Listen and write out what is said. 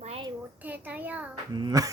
말 못해서요.